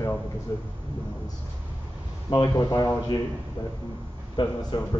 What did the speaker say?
Because it, is molecular biology that doesn't necessarily.